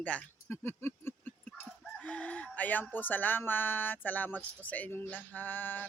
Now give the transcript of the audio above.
Ayan po, salamat. Salamat po sa inyong lahat.